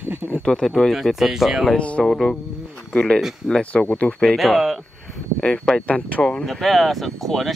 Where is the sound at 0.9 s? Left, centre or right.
Centre.